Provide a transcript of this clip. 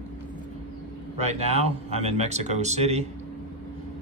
Right now, I'm in Mexico City.